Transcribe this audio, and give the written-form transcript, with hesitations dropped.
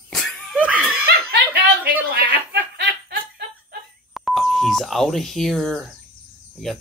Now they laugh. He's out of here. We got